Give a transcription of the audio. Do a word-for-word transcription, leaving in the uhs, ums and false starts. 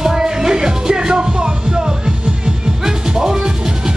Miami, get the fucked up. This bonus.